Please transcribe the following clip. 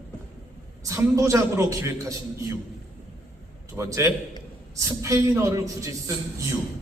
3부작으로 기획하신 이유. 두 번째, 스페인어를 굳이 쓴 이유.